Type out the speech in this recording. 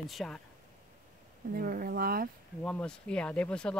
Shot. And they were alive? One was, yeah, they was alive.